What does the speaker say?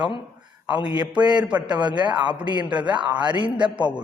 அவங்க எப்பேற்பட்டவங்க அப்படின்றத அறிந்த பவுல்.